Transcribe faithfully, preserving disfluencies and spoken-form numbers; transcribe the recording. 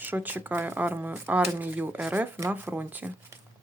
Що чекає армію, армію Р Ф на фронті?